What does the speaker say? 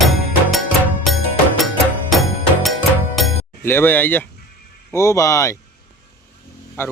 લે ભાઈ, આવી જા. ઓ ભાઈ. આ.